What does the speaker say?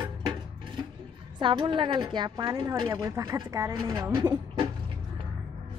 साबुन लगल क्या? पानी धरिया बोई पखचकारे नहीं हम।